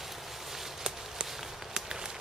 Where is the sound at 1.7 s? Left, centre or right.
Right.